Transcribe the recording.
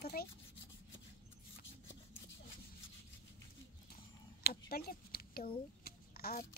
Apalipto.